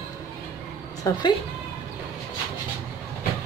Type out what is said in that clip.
صافي.